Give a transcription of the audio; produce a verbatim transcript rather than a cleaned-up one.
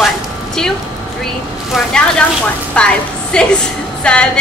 One, two, three, four. Now down one, five, six, seven.